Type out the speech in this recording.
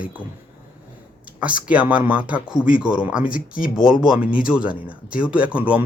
আলাইকুম। আজকে আমার মাথা খুবই গরম, আমি যে কি বলবো আমি নিজেও জানি না। যেহেতু এখন।